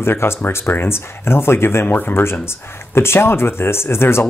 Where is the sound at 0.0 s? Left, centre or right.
Left.